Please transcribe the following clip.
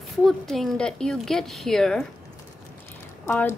Fourth thing that you get here are